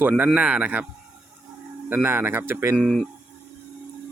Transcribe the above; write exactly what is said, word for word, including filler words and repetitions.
ส่วนด้านหน้านะครับ ด้านหน้านะครับจะเป็น